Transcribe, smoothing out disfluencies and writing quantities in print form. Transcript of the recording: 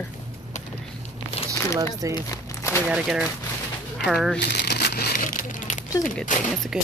She loves these. So we got to get her hers. Which is a good thing. It's a good